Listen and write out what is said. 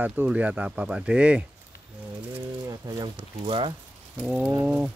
Tuh lihat apa Pak De? Nah, ini ada yang berbuah. Oh.